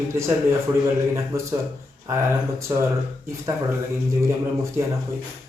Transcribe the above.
Literature লইয়া পড়িবার লাগে এক বছর, আর আরেক বছর ইফতা পড়ার লাগে, যেগুলি আমরা মুফতিয়ানা কই।